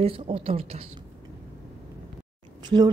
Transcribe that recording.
O tortas. Flor.